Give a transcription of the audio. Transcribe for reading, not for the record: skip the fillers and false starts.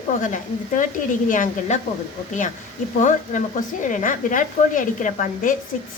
போகலை, இந்த 30 டிகிரி ஆங்கிளில் போகுது. ஓகேயா? இப்போது நம்ம கொஸ்டின் என்னென்னா, விராட் கோலி அடிக்கிற பந்து சிக்ஸ்.